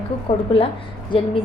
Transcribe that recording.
కొడుకులా జన్మించాడు.